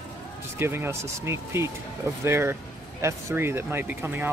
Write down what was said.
Just giving us a sneak peek of their F3 that might be coming out.